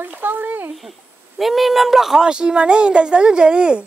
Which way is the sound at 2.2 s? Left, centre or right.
Right.